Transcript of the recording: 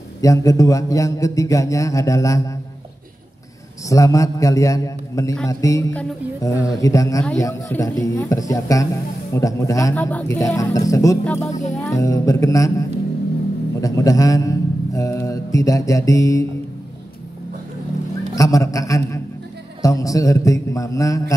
Yang kedua, yang ketiganya adalah selamat kalian menikmati hidangan yang sudah dipersiapkan. Mudah-mudahan hidangan tersebut berkenan. Mudah-mudahan tidak jadi kamerkaan tong seueur teuing emamna.